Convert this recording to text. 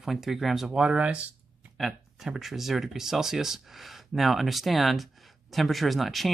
0.3 grams of water ice at temperature 0 degrees Celsius. Now understand, temperature is not changing.